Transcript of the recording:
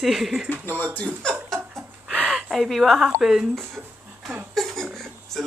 Two. Number two. AB, what happened? It's a